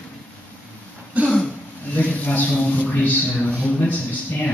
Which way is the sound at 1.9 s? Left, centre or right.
Left.